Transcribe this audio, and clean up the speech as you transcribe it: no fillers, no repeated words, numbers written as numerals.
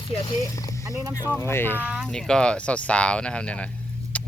เสียที่อันนี้น้ำส้ม โอ้ย นะคะ นี่ก็สาวๆนะครับเนี่ยนะ